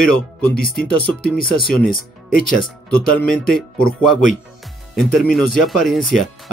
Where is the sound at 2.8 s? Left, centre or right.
Centre.